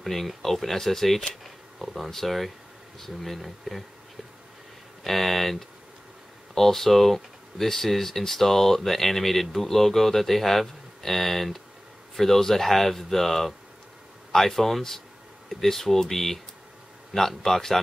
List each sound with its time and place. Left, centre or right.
0.0 s speech: centre
5.0 s speech: centre